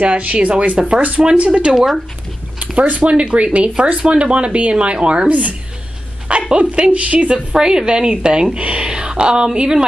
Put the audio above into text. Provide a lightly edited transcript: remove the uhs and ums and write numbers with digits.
She is always the first one to the door, first one to greet me, first one to want to be in my arms. I don't think she's afraid of anything. Even my